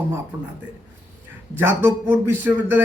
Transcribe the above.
আপনাদের। যাদবপুর বিশ্ববিদ্যালয়।